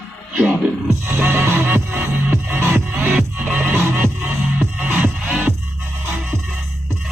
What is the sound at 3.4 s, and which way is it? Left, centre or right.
Music, right.